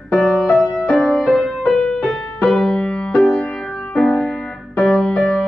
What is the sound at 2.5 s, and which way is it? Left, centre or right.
Music, centre.